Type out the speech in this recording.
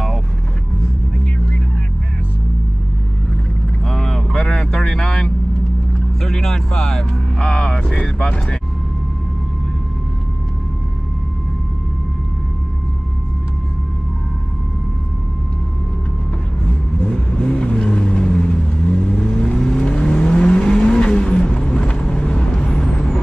I can't read them that fast. I don't know. Better than 39? 39.5. Ah, see, it's about the same.